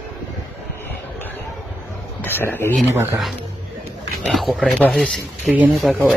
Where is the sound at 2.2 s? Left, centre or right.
Left.